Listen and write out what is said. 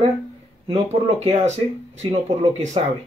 No por lo que hace, sino por lo que sabe.